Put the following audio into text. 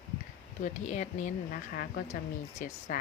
ตัวที่แอดเน้นนะคะก็จะมี